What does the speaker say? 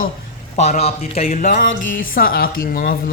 Para update kayo lagi sa aking mga vlog.